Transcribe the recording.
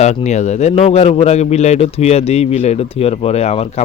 নিয়ে যায়। তাই নৌকার উপর আগে বিলাইটা থুইয়া দিই, বিলাইটা থুয়ার পরে আমার।